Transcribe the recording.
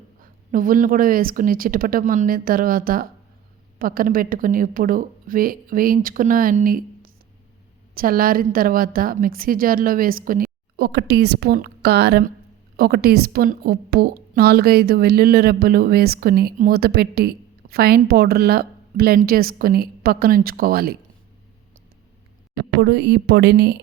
నువ్వులను కూడా వేసుకుని చిటపటమన్న తర్వాత పక్కన పెట్టుకుని ఇప్పుడు వేయించుకున్న అన్ని చల్లారిన తర్వాత మిక్సీ జార్లో వేసుకుని 1 టీ స్పూన్ కారం, 1 టీ స్పూన్ ఉప్పు, 4-5 వెల్లుల్లి రెబ్బలు వేసుకుని మూత పెట్టి ఫైన్ పౌడర్లా బ్లెండ్ చేసుకుని పక్కన ఉంచుకోవాలి. ఇప్పుడు ఈ పొడిని.